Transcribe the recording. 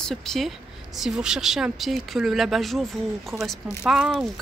Ce pied, si vous recherchez un pied que l'abat-jour vous correspond pas ou